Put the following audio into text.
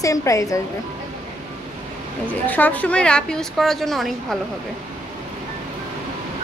Same price আসবে। সবসময় rough use করার জন্য অনেক ভালো হবে।